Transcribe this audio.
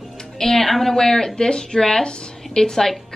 And I'm gonna wear this dress. It's like